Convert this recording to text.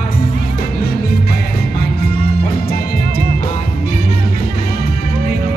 หรือมีแฟนใหม่หัวใจจึงผ่านนี้